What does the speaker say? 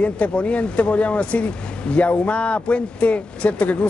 Oriente Poniente, podríamos decir, y Ahumada Puente, ¿cierto?, que cruza.